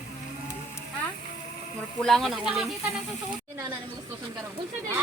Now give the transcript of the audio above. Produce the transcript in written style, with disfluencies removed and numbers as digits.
Ha? Murag kulangon ang uling. Nakakita ng susuot. Nana ni mo gustusan karon. Unsa din?